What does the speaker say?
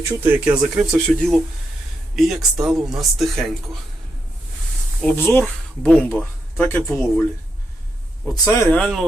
Чути, як я закрив це все діло і як стало у нас тихенько. Обзор бомба, так як в Ловолі. Оце реально.